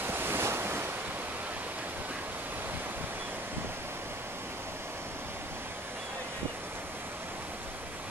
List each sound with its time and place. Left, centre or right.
0.0 s waves: right